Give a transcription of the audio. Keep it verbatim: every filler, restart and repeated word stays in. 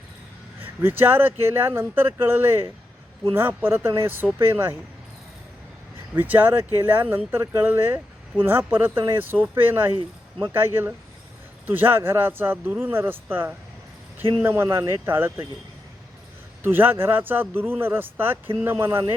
विचार केल्यानंतर कळले, पुन्हा परतणे सोपे नाही. विचार केल्यानंतर कळले, पुन्हा परतणे सोपे नाही. मग काय केलं? तुझ्या घराचा दुरून रस्ता खिन्न मनाने टाळत गे. तुझ्या घराचा दुरून रस्ता खिन्न मनाने.